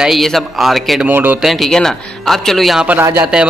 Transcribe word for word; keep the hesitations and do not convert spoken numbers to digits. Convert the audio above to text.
ये सब arcade mode होते हैं, ठीक है ना। अब चलो यहाँ पर आ जाते हैं।